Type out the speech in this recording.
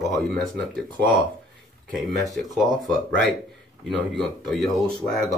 You're messing up your cloth. You can't mess your cloth up, right? You know, you're going to throw your whole swag